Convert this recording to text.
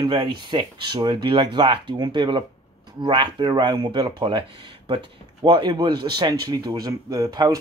Very thick, so it'll be like that. You won't be able to wrap it around, won't be able to pull it. But what it will essentially do is the Powers.